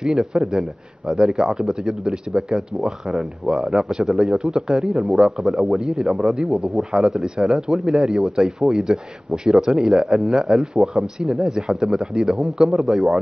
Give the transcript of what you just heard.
فردا، وذلك عقب تجدد الاشتباكات مؤخرا. وناقشت اللجنة تقارير المراقبة الأولية للأمراض وظهور حالات الإسهالات والملاريا والتيفويد، مشيرة إلى أن 1050 نازحا تم تحديدهم كمرضى يعانون.